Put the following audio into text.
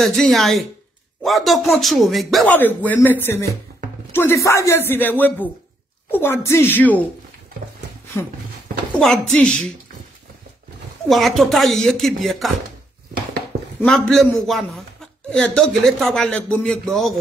Ji iran re. Wa do control mwẹ, egbe wa vbe gu ẹmwẹ tẹn mwẹ. 25 years vbe ẹvbo ebo. Uwa din yi o. Uwa din yi. Uwa tota ye iyeke ibiẹka. Ma blame uwa na. Ẹdo gele ta wa lẹ gbo miẹn egbe ọghọ.